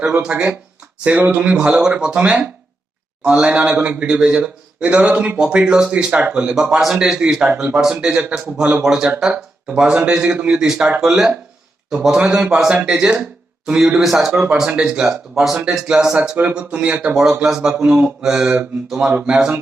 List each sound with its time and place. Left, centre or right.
0.0 s a man's voice: centre
1.0 s a man's voice: right; by 14.4 s centre
14.4 s a man's voice: centre
16.4 s a man's voice: right